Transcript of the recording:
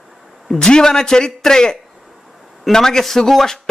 ಜೀವನ ಚರಿತ್ರೆ ನಮಗೆ ಸಿಗುವಷ್ಟು.